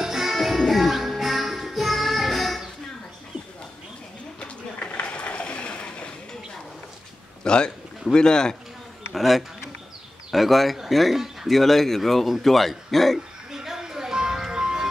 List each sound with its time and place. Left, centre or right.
0.0 s music: centre
4.7 s a sound: left
7.4 s a man's voice: left
9.1 s speech: centre
13.5 s music: centre